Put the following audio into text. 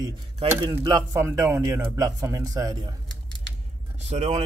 Because it didn't block from down, you know, block from inside here. So the only